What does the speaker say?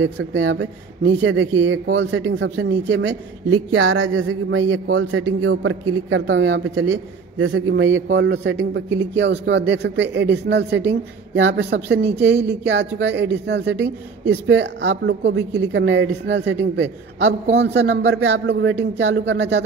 देख सकते हैं यहाँ पे नीचे देखिए ये कॉल सेटिंग सबसे नीचे में लिख के आ रहा है। जैसे कि मैं ये कॉल सेटिंग के ऊपर क्लिक करता हूँ यहाँ पे, चलिए जैसे कि मैं ये कॉल सेटिंग पर क्लिक किया, उसके बाद देख सकते हैं एडिशनल सेटिंग यहाँ पे सबसे नीचे ही लिख के आ चुका है एडिशनल सेटिंग। इस पर आप लोग को भी क्लिक करना है एडिशनल सेटिंग पे। अब कौन सा नंबर पे आप लोग वेटिंग चालू करना चाहते हैं।